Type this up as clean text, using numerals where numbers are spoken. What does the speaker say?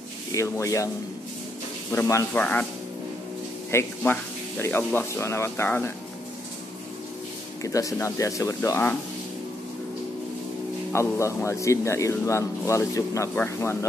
Ilmu yang bermanfaat, hikmah dari Allah Subhanahu wa taala. Kita senantiasa berdoa, Allahumma zidna ilman warzuqna fahman.